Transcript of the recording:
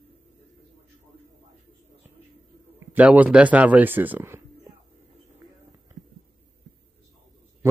That's not racism.